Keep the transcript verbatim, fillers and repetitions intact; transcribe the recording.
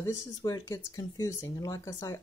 This is where it gets confusing, and like I say,